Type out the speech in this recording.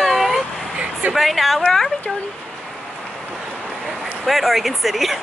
So right now, where are we, Jody? We're at Oregon City.